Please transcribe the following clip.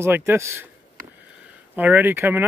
Like this already coming